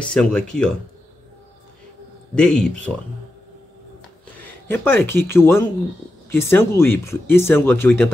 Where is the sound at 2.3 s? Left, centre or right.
Centre.